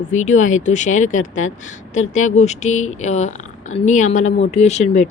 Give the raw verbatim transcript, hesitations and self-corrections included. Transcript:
Video आहे तो share करतात, तर त्या गोष्टी नी आम्हाला मोटिवेशन भेटतं.